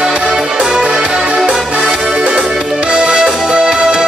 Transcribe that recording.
(no speech)